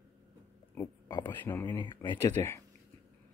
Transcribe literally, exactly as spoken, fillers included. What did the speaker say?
Apa sih namanya ini? Lecet ya.